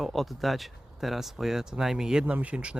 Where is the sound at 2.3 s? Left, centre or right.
Right.